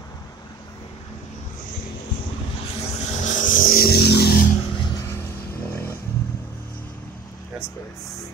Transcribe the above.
安子です。